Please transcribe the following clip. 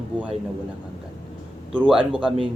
Buhay na walang hanggan. Turuan mo kaming